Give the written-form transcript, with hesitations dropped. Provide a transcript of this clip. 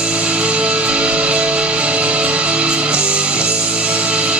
(no speech)